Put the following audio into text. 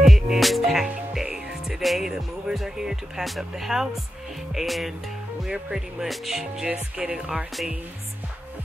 It is packing day. Today the movers are here to pack up the house, and we're pretty much just getting our things.